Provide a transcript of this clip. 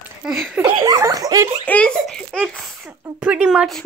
It's pretty much.